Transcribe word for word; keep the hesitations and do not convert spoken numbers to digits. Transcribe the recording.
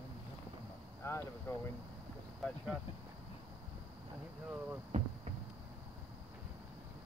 Ah, there was no wind. Just a bad shot. And here's another one.